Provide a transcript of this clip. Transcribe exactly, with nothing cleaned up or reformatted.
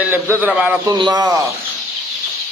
اللي بتضرب على طول نار.